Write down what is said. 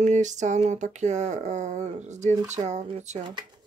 Miejsca, no takie zdjęcia, wiecie.